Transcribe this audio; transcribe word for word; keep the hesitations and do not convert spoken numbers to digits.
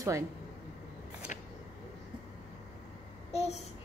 One. Is.